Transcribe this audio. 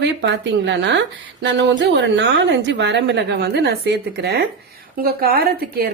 பாத்தீங்களான்னா நான் வந்து ஒரு 4-5 வரமிளகாய் வந்து நான் சேர்த்துக்கிறேன். உங்க காரத்துக்கு.